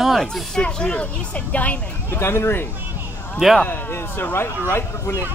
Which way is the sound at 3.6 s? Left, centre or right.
Left.